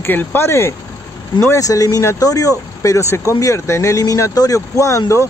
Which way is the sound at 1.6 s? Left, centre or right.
Left.